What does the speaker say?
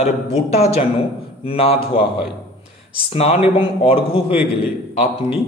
বোটা যেন না ধোয়া হয়। স্নান এবং অর্ঘ্য হয়ে গেলে আপনি।